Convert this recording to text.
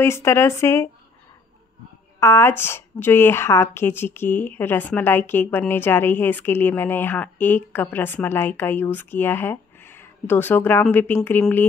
तो इस तरह से आज जो ये हाफ केजी की रसमलाई केक बनने जा रही है, इसके लिए मैंने यहाँ 1 कप रसमलाई का यूज़ किया है। 200 ग्राम व्हिपिंग क्रीम ली।